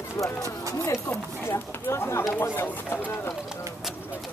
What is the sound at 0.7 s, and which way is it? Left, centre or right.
Speech, left.